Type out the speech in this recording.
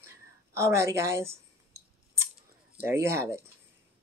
Alrighty, guys. There you have it.